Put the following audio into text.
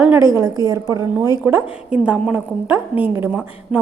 கால்நடைகளுக்கு ஏற்படுற நோய் கூட இந்த அம்மனை கும்பிட்டா நீங்கிடுமா.